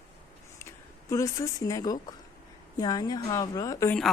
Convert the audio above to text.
Burası sinagog, yani Havra ön.